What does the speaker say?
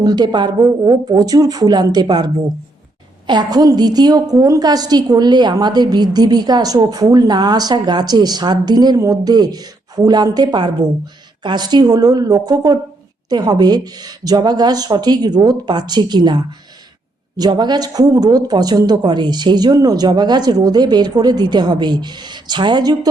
তুলতে পারবো ও প্রচুর ফুল আনতে পারবো। এখন দ্বিতীয় কোন কাজটি করলে আমাদের বৃদ্ধি বিকাশ ও ফুল না আসা গাছে 7 দিনের মধ্যে ফুল আনতে পারবো? কাজটি হলো লক্ষ্য করতে হবে জবা গাছ সঠিক রোদ পাচ্ছে কি না। জবা গাছ খুব রোদ পছন্দ করে, সেই জন্য জবা গাছ রোদে বের করে দিতে হবে। ছায়াযুক্ত।